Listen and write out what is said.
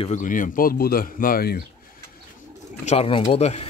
Wygoniłem podbudę, dałem im czarną wodę.